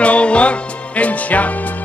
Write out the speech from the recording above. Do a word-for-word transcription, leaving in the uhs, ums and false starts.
Work and shop.